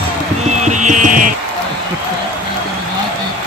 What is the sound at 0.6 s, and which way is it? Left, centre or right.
Music, right.